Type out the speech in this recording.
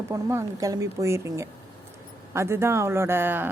போகணுமோ அங்கே கிளம்பி போயிடுறீங்க. அதுதான் அவளோட.